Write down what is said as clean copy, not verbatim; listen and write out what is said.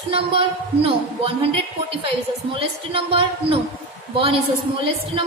Number? No. 145 is the smallest number? No. 1 is the smallest number.